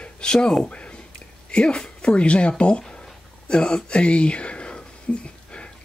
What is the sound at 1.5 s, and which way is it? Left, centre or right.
Speech, left.